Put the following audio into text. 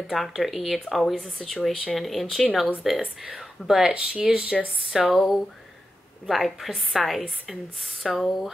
Dr. E, it's always a situation, and she knows this, but she is just so like precise and so